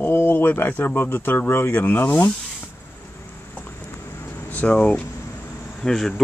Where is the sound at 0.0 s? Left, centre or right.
Left.